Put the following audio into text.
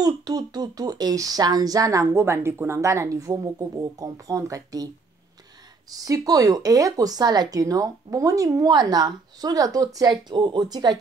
Tout, tout, tout echangea nango, bandeko na ngai, na niveau moko bocomprendre te. Sikoyo eye kosala que non, bomoni mwana soki ata otikaki.